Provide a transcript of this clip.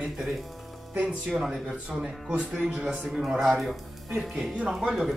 Mettere tensione alle persone, costringerle a seguire un orario, perché io non voglio che